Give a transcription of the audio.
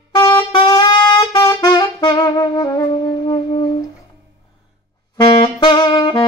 (no speech)